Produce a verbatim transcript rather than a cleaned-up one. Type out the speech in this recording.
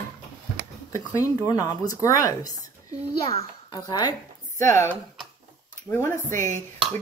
The clean doorknob was gross. Yeah. Okay, so we wanna see, we